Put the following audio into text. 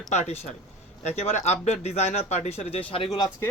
Party sari, একেবারে update designer party sari, যে শাড়িগুলো আজকে।